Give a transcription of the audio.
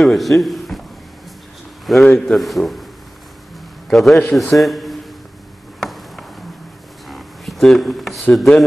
Си? Не ме интересува. Къде ще се седене?